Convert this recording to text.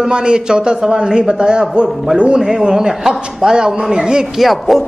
ने ये चौथा सवाल नहीं बताया वो मलून है, उन्होंने हक छुपाया, उन्होंने ये किया वो।